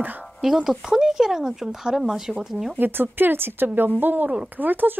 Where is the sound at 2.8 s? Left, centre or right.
Right.